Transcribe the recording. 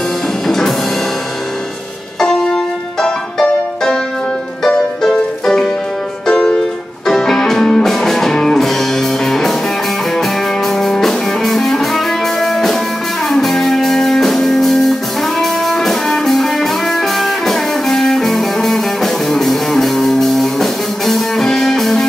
(no speech)